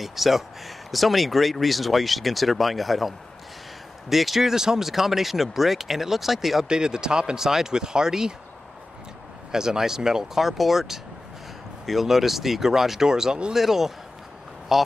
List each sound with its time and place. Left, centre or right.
0.0 s speech: centre
6.7 s speech: centre
9.5 s speech: centre